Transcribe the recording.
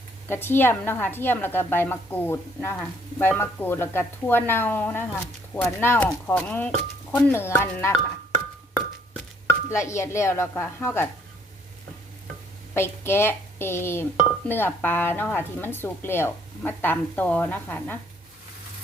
กระเทียมนะคะเทียมแล้วก็ใบมะกรูดนะคะ ใบมะกรูดแล้วก็ถั่วเน่านะคะถั่วเน่าของคนเหนือนะคะ ละเอียดแล้วแล้วก็เฮาก็ ไปแกะ เนื้อปลาเนาะค่ะที่มันสุกแล้วมาตำต่อนะคะนะ